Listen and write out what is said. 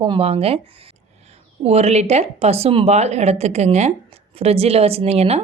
வாங்க. 1 லிட்டர் பசும்பால் எடுத்துக்கோங்க. ஃப்ரிட்ஜில் வச்சுருந்தீங்கன்னா.